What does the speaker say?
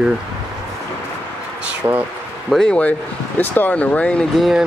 Here, trunk. But anyway, it's starting to rain again.